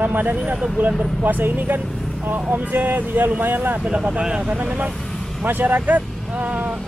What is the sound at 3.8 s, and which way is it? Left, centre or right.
Speech, right.